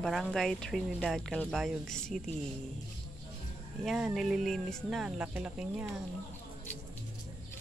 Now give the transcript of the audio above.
Barangay Trinidad, Calbayog City. Yan, nililinis na. Ang laki-laki niyan.